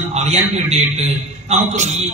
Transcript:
അറിയാൻ വേണ്ടിയിട്ട് നമുക്ക് ഈ